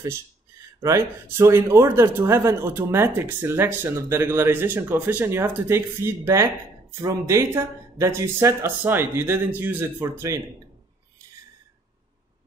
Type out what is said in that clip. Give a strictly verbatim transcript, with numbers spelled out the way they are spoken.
Right? So in order to have an automatic selection of the regularization coefficient, you have to take feedback from data that you set aside. You didn't use it for training.